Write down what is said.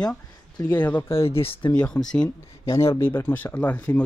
تلقاه دركا يدير 650، يعني ربي يبارك ما شاء الله في.